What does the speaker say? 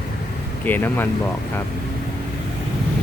เกจน้ำมันบอกครับ